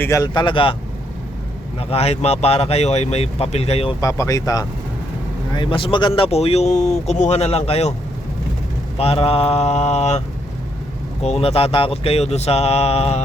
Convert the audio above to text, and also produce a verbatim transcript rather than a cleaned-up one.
Legal talaga na kahit mapara kayo ay may papel kayo ipapakita, ay mas maganda po yung kumuha na lang kayo para kung natatakot kayo dun sa.